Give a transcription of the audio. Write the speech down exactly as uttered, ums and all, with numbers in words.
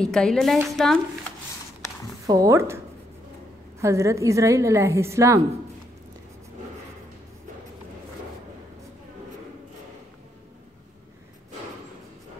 Mikail अलैहिस्सलाम। Fourth हज़रत Israel अलैहिस्सलाम।